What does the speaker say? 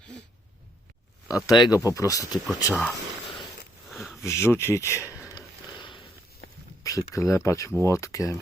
Dlatego po prostu tylko trzeba wrzucić, przyklepać młotkiem.